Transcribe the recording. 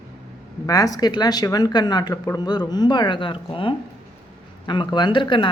பேஸ்கெட்லாம் சிவன் கண் நாட்டில் போடும்போது ரொம்ப அழகாக இருக்கும். நமக்கு வந்திருக்க.